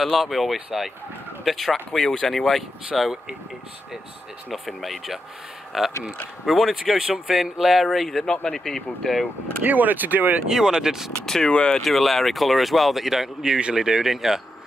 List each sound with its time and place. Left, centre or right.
0.0 s speech: centre
4.5 s speech: centre
9.7 s speech: right
10.5 s speech: centre
11.2 s speech: centre
11.8 s speech: centre